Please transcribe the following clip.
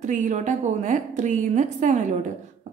3യിലോട്ടാണ് പോകുന്നത്, 3ന്ന് 7ലോട്ട്.